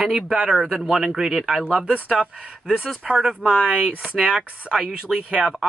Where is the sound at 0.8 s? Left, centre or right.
Centre.